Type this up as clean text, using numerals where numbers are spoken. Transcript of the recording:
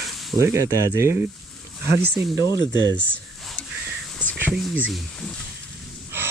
Look at that, dude. How do you say no to this? It's crazy.